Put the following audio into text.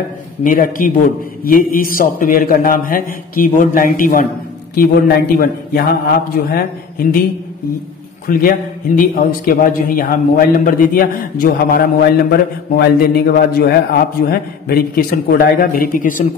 मेरा कीबोर्ड, ये इस सॉफ्टवेयर का नाम है कीबोर्ड 91, कीबोर्ड 91। यहाँ आप जो है हिंदी खुल गया हिंदी, और उसके बाद जो है यहाँ मोबाइल नंबर दे दिया, जो हमारा mobile number. Mobile देने के बाद जो है आप जो है वेरिफिकेशन कोड आएगा, वेरिफिकेशन।